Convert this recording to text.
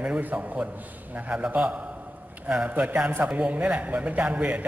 ไม่รู้อีก2คนนะครับแล้วก็ เกิดการสับวงนี่แหละเหมือนเป็นการเวท